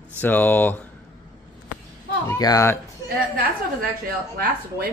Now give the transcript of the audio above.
So we got that stuff has actually lasted way.